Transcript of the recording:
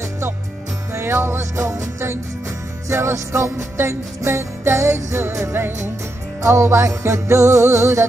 Top, met alles content, zelfs content met deze vent. Al wat je doet, dat.